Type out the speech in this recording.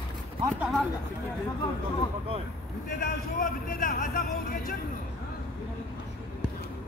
Artdan, artdan. Bittadan shova, bittadan Azam oldiga chiq.